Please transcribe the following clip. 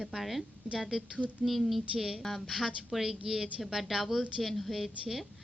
পারেন। যাদের থুতনির নিচে ভাঁজ পড়ে গিয়েছে বা ডাবল চেন হয়েছে।